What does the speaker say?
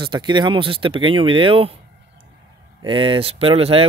Hasta aquí dejamos este pequeño video. Espero les haya